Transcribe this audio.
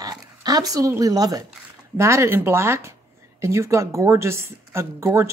Absolutely love it. Matte it in black, and you've got a gorgeous